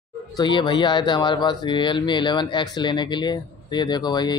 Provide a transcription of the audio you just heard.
तो ये भैया आए थे हमारे पास Realme 11X लेने के लिए। तो ये देखो भैया।